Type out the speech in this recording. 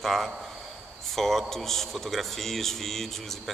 Fotos, fotografias, vídeos e